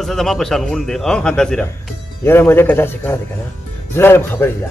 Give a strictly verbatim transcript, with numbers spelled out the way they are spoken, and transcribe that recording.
زما په شان غونډ دی. ها، داسې را. یاره ملکه، داسې کار دی که نه، زه دا یم خبرې.